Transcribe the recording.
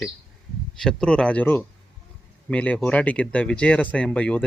ಶತ್ರು ರಾಜರು ಮೇಲೆ ಹೋರಾಡಿ ಗೆದ್ದ ವಿಜಯರಸ ಎಂಬ ಯೋಧನಿಗೆ.